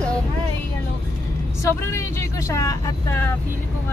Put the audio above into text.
Hi, hello. Sobrang na-enjoy ko siya at feeling ko nga.